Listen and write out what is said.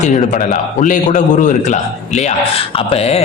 ஈடுபடலாம். உள்ளே கூட குரு இருக்கலாம் இல்லையா? அப்ப